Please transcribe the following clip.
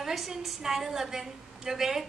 Ever since 9/11, the very